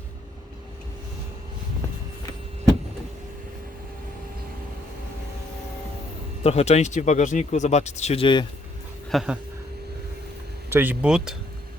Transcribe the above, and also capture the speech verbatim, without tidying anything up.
Trochę części w bagażniku, zobaczcie, co się dzieje. Część but.